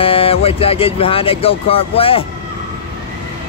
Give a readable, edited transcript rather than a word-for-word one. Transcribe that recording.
Wait till I get behind that go-kart, boy.